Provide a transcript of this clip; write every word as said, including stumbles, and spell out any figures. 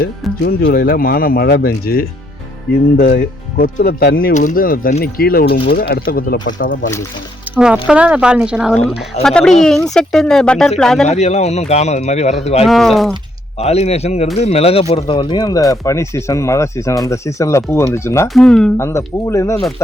June ஜூலையில் மான மழை பெஞ்சு இந்த கொத்துல தண்ணி விழுந்து அந்த தண்ணி கீழே விழும்போது அடுத்த கொத்துல பட்டாதான் பாலினேஷன். ஓ, அப்பதான் அந்த பாலினேஷன் ஆகும். மற்றபடி இன்செக்ட், இந்த பட்டர்ஃப்ளை அதெல்லாம் மாதிரி எல்லாம் ஒன்றும் காணும். அது மாதிரி வர்றதுக்கு வாய்ப்பு இல்லை. பாலினேஷனுங்கிறது மிளகை பொறுத்தவரையிலையும் அந்த பனி சீசன், மழை சீசன், அந்த சீசன்ல பூ வந்துச்சுன்னா ம் அந்த பூவுலேருந்து அந்த.